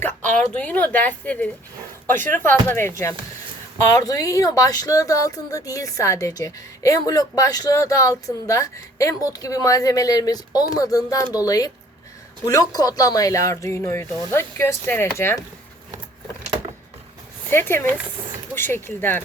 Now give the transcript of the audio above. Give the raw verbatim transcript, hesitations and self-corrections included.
Arduino derslerini aşırı fazla vereceğim. Arduino başlığı adı altında değil sadece. mBlock başlığı adı altında mBot gibi malzemelerimiz olmadığından dolayı blok kodlamayla Arduino'yu da orada göstereceğim. Setimiz bu şekilde.